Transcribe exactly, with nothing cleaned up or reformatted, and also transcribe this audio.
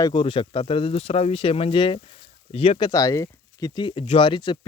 काय करू शकता? तर दुसरा विषय म्हणजे एकच आहे की ती ज्वारीचं.